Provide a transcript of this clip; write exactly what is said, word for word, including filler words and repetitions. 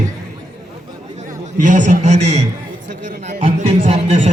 या संघाने अंतिम सामन्यासाठी.